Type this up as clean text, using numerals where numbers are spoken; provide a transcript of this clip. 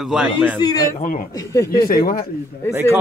Black man. You see this? Hold on. You say what? They call